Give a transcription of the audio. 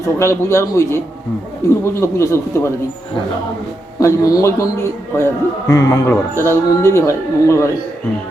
সকালে পুজো আরম্ভ হয়েছে, এখন পর্যন্ত পুজো শেষ করতে পারেনি। আজ মঙ্গলচণ্ডী হয় আর কি। মঙ্গলবার। সেটা মন্দিরই হয় মঙ্গলবারে।